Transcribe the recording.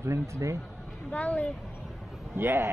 Traveling today? Bali. Yeah.